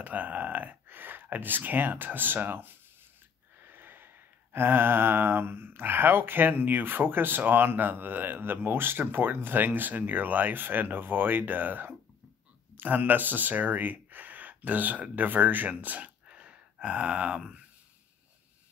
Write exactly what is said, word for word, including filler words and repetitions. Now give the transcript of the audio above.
I, I just can't. So, um, how can you focus on uh, the, the most important things in your life and avoid uh, unnecessary dis- diversions? Um,